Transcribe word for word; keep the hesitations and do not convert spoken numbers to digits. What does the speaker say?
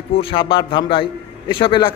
সাভার, ধামরাই এসব এলাকা।